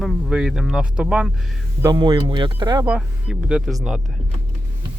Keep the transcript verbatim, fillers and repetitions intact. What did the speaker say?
Виїдемо на автобан, дамо йому як треба, і будете знати.